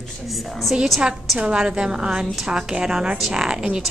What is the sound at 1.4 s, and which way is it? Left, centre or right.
A woman's voice, centre.